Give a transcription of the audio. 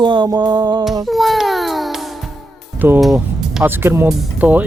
আমার। তো আজকের মতো।